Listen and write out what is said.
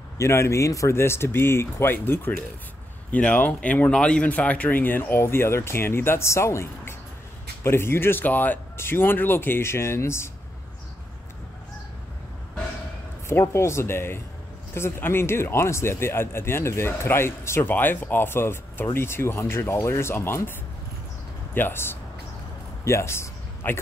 You know what I mean? For this to be quite lucrative, you know? And we're not even factoring in all the other candy that's selling. But if you just got 200 locations, 4 pulls a day, because I mean, dude, honestly, at the end of it, could I survive off of $3,200 a month? Yes. Yes, I